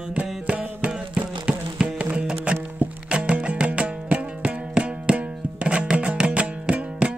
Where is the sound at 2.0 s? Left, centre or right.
Right.